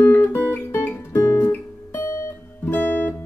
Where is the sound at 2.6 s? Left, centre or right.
Left.